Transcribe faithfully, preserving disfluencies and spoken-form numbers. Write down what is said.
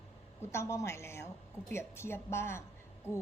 กูตั้งเป้าหมายแล้ว กูเปรียบเทียบบ้าง กู